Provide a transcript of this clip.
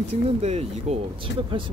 찍는데 이거 780.